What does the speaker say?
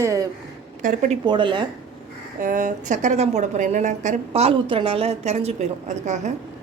கருப்பட்டி போடலை, சர்க்கரை தான் போட போகிறேன். என்னென்னா பால் ஊற்றுறனால தெரிஞ்சு போயிடும், அதுக்காக.